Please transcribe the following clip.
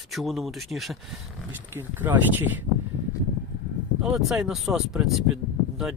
Чугунному точніше, ніж такий кращий. Але цей насос, в принципі, на